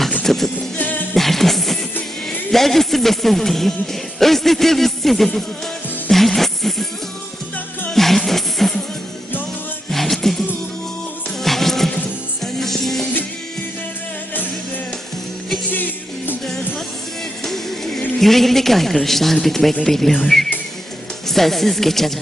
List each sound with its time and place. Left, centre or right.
0.2 s music: centre
0.8 s music: left
1.1 s music: centre
2.5 s a man's voice: centre
6.1 s music: centre
7.9 s music: centre
9.9 s music: centre
11.4 s music: centre
15.7 s music: left
17.4 s music: centre
18.2 s a man's voice: centre